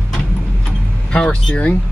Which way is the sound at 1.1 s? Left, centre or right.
Centre.